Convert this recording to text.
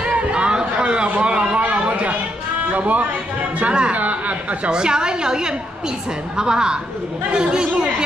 啊，老婆，老婆，老婆讲，老婆，好啦，啊，小文，小恩有愿必成，好不好？定定目标。